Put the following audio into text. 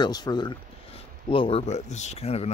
Trail's further lower, but this is kind of a